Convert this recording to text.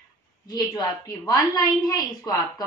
ये जो आपकी 1 लाइन है इसको आप